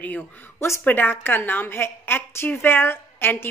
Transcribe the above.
हूँ। उस प्रोडक्ट का नाम है एक्टिवेल एंटी।